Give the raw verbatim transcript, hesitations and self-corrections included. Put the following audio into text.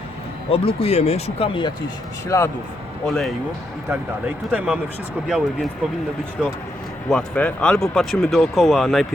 Oblukujemy, szukamy jakichś śladów oleju i tak dalej. Tutaj mamy wszystko białe, więc powinno być to łatwe. Albo patrzymy dookoła najpierw.